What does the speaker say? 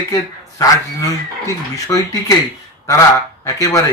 রাজনৈতিক বিষয়টিকেই তারা একেবারে।